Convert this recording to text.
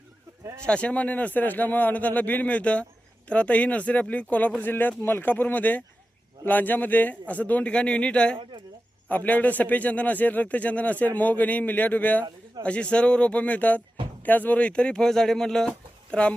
शासनमान्य nursery असल्यामुळे अनुदानाला bill मिळतं. तर आता ही नर्सरी आपली कोल्हापूर जिल्ह्यात मलकापूरमध्ये, लांजामध्ये असं दोन ठिकाणी युनिट आहे. आपल्याकडे सफेद चंदन असेल, रक्तचंदन असेल, मोहगणी, मिलियाडुब्या अशी सर्व रोपं मिळतात. त्याचबरोबर इतरही फळझाडे म्हटलं तर आंबा.